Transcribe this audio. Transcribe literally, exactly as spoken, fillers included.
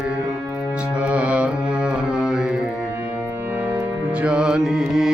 ছায়। জানি।